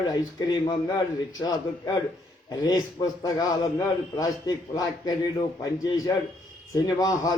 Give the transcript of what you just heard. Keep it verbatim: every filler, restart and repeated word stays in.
Ice cream అమ్మాడు, rickshaw తొక్కాడు, race పుస్తకాలు అమ్మాడు, plastic ఫ్యాక్టరీలో పనిచేశాడు, సినిమా హాల్.